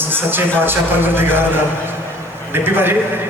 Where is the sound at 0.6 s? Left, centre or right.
Right.